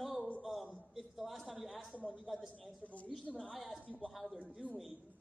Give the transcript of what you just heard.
Know if the last time you asked someone you got this answer, but usually when I ask people how they're doing,